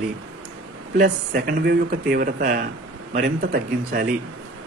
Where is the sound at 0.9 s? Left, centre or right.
Right.